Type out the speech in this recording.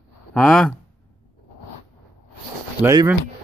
Huh? Leaving?